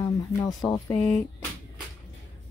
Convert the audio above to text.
No sulfate.